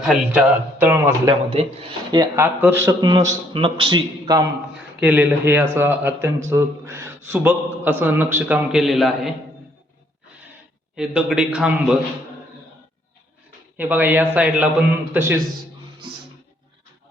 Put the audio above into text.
खालच्या तळमजल्यामध्ये हे आकर्षक नक्षी काम केलेलं, हे असं अत्यंत सुबक असं नक्षीकाम केलेलं आहे. हे दगडी खांब, हे बघा, या साईडला पण तसेच.